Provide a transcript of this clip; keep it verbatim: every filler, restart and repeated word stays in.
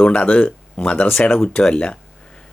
അതുകൊണ്ട് അത് മദ്രസയുടെ കുറ്റമല്ല.